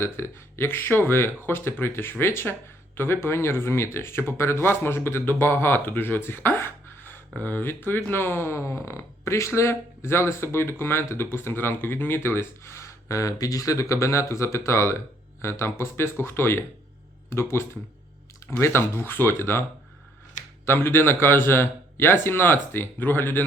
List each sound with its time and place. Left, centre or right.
0.0 s speech: left
20.7 s speech: left